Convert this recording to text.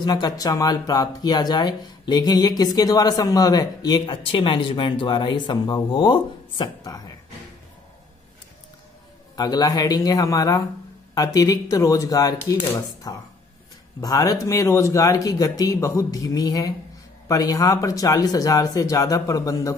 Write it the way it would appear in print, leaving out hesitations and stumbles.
उतना कच्चा माल प्राप्त किया जाए। लेकिन ये किसके द्वारा संभव है? ये एक अच्छे मैनेजमेंट द्वारा ही संभव हो सकता है। अगला हेडिंग है हमारा अतिरिक्त रोजगार की व्यवस्था। भारत में रोजगार की गति बहुत धीमी है, पर यहाँ पर 40,000 से ज्यादा प्रबंधकों।